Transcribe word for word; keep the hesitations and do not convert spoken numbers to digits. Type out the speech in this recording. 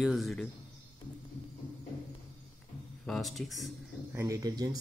Used plastics and detergents.